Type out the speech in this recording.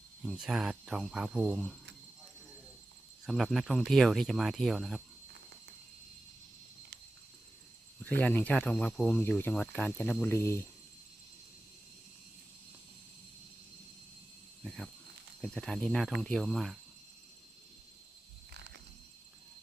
แห่งชาติทองผาภูมิ สำหรับนักท่องเที่ยวที่จะมาเที่ยวนะครับ อุทยานแห่งชาติทองผาภูมิอยู่จังหวัดกาญจนบุรี นะครับ เป็นสถานที่น่าท่องเที่ยวมาก